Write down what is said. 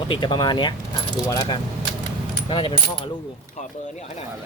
กติจะประมาณเนี้ยอ่ะดูเอาแล้วกัน ก็น่าจะเป็นพ่อกับลูกอยู่ขอเบอร์นี่เอาให้หน่อย